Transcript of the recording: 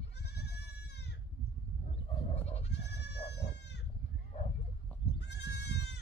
(no speech)